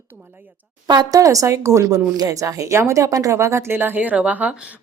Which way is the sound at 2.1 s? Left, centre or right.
Right.